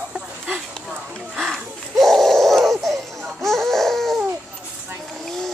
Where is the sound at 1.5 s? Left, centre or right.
Centre.